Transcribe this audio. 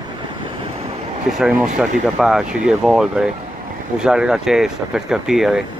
Se saremmo stati capaci di evolvere, usare la testa per capire.